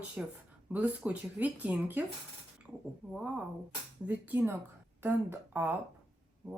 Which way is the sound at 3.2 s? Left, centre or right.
Centre.